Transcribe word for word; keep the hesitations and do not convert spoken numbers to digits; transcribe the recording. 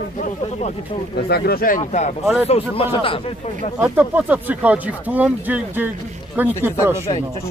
Zagrożeni, tak, bo są z Ale proszę pana, maczetami. A to po co przychodzi w tłum, gdzie, gdzie go nikt nie prosi? No.